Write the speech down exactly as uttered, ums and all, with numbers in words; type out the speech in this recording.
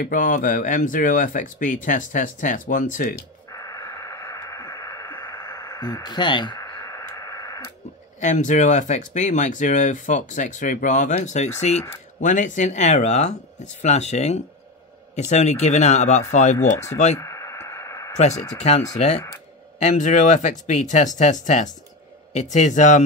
Bravo, M zero F X B, test, test, test, one, two. Okay. M zero F X B, Mike zero, Fox X-ray Bravo. So you see, when it's in error, it's flashing, it's only giving out about five watts. If I press it to cancel it, M zero F X B, test, test, test. It is, um...